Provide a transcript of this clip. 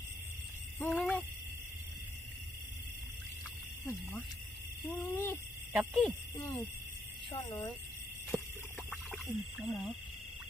นี่นี่นี่ ไหนวะ นี่นี่ จับดิ นี่ ช่อน้อย น้องหมอ